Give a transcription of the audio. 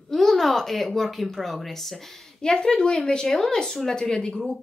Uno è work in progress, gli altri due invece, uno è sulla teoria dei gruppi.